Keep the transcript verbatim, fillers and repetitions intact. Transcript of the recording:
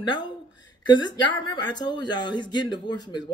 No, because y'all remember I told y'all he's getting divorced from his wife.